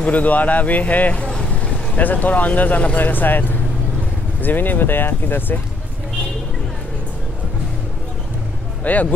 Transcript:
गुरुद्वारा भी है, ऐसे थोड़ा अंदर जाना पड़ेगा शायद, मुझे भी नहीं पता यार किधर से। भैया।